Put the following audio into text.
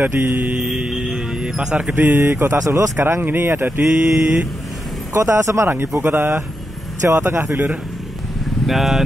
Di Pasar Gede Kota Solo, sekarang ini ada di Kota Semarang, ibu kota Jawa Tengah, dulur. Dan